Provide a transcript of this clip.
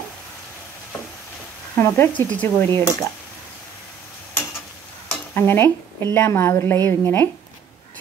നമുക്ക് ചുറ്റിച്ച് കോരിയെടുക്കാം. അങ്ങനെ എല്ലാ മാവുരുളയും ഇങ്ങനെ.